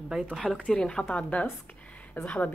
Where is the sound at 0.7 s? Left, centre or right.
Centre; by 2.5 s left.